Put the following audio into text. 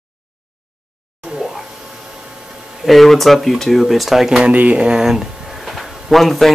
Hey, what's up YouTube? It's Ty Candy, and one of the things